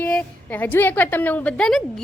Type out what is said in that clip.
હજુ એકવાર તમને હું બધાને.